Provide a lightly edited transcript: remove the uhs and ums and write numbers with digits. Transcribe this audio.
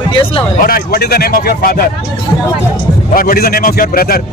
All right, what is the name of your father? Or what is the name of your brother?